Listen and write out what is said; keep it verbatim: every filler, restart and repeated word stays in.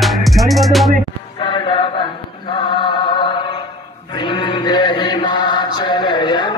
সারিবদ্ধভাবে।